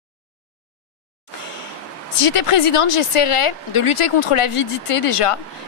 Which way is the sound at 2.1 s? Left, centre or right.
Left.